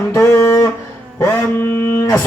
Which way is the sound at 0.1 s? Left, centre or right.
Left.